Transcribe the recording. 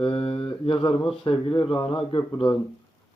Yazarımız sevgili Rana Gökbudak'ın.